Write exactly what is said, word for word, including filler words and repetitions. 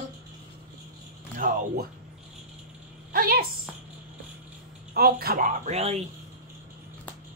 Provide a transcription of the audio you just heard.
No. Oh, yes. Oh, come on, really?